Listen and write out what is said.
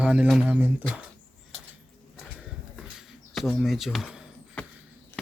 Hanin lang namin to. So medyo.